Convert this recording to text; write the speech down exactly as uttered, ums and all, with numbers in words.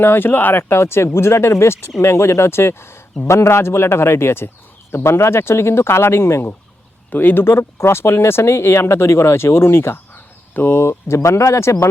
নেওয়া হয়েছিল। আর একটা হচ্ছে গুজরাটের বেস্ট ম্যাঙ্গো, যেটা হচ্ছে বনরাজ বলে একটা ভ্যারাইটি আছে। তো বনরাজ অ্যাকচুয়ালি কিন্তু কালারিং ম্যাঙ্গো। তো এই দুটোর ক্রস পলিনেশনেই এই আমটা তৈরি করা হয়েছে, অরুণিকা। তো যে বনরাজ আছে।